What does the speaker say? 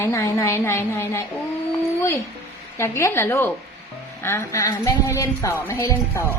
ไหนไหนไหนไหนไหนอุ้ยอยากเล่นเหรอลูก อ่ะอ่ะอ่ะแม่ไม่ให้เล่นต่อไม่ให้เล่นต่อ